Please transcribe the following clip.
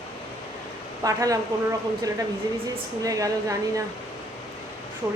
পাঠালাম কোনো রকম, ছেলেটা ভিজে ভিজে স্কুলে গেল, জানি না। শরীর।